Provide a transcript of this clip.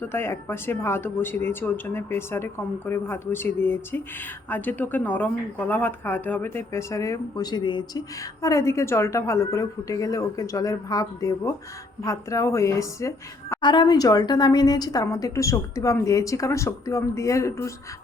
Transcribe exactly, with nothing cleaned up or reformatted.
তো তাই একপাশে ভাতও বসিয়ে দিয়েছি, ওর জন্য প্রেসারে কম করে ভাত বসিয়ে দিয়েছি। আর যেহেতু ওকে নরম গলা ভাত খাওয়াতে হবে তাই প্রেসারে বসিয়ে দিয়েছি। আর এদিকে জলটা ভালো করে ফুটে গেলে ওকে জলের ভাপ দেবো, ভাতটাও হয়ে এসছে। আর আমি জলটা নামিয়ে নিয়েছি, তার মধ্যে একটু শক্তিবাম দিয়েছি, কারণ শক্তিবাম দিয়ে একটু।